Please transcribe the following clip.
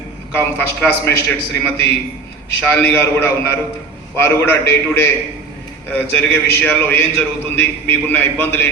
Cum first class magistrate Shrimati Shalini గారు కూడా ఉన్నారు. వారు కూడా day to day జరిగే విషయాల్లో ఏం జరుగుతుంది, మీకున్న ఇబ్బందులు.